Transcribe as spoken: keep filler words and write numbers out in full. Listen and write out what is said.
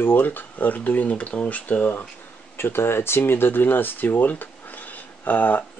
Вольт Arduino, потому что что-то от семи до двенадцати вольт. А.